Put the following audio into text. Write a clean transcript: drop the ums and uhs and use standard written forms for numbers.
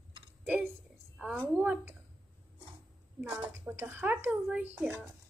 This is our water. Now let's put a heart over here.